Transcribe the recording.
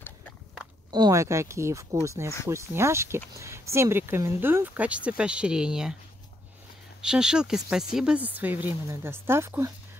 Ой, какие вкусные вкусняшки. Всем рекомендую в качестве поощрения. Шиншилке спасибо за своевременную доставку.